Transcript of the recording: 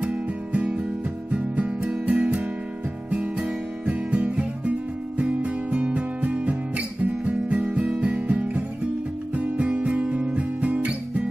(no speech)